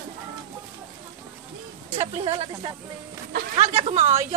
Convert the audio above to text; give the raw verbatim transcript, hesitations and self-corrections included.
Sapli hala ti sapli. Halga tumaoy.